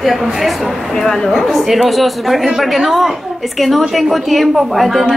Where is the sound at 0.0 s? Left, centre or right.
Centre.